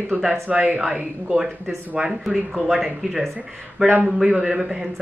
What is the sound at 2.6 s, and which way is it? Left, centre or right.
Speech, centre.